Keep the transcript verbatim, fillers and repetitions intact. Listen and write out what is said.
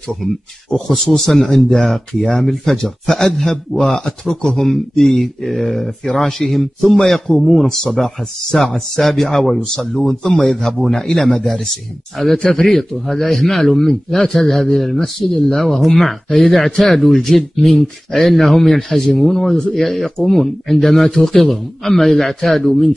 وخصوصا عند قيام الفجر، فأذهب وأتركهم بفراشهم، ثم يقومون الصباح الساعة السابعة ويصلون، ثم يذهبون إلى مدارسهم. هذا تفريط وهذا إهمال منك، لا تذهب إلى المسجد إلا وهم معك، فإذا اعتادوا الجد منك فإنهم ينحزمون ويقومون عندما توقظهم، أما إذا اعتادوا منك.